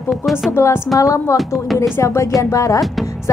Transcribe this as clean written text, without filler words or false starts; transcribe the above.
Pukul 11 malam waktu Indonesia bagian Barat.